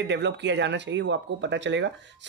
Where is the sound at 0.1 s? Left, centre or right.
Right.